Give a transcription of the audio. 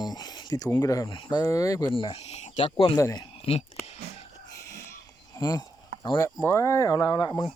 พี่ถุงอยู่แล้วครับเบ้ยเพิ่นน่ะจักความได้นี่หึ หึเอาละบอยเอาละเอาละมึง